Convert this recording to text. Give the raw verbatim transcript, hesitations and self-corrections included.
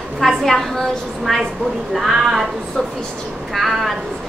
Fazer arranjos mais burilados, sofisticados.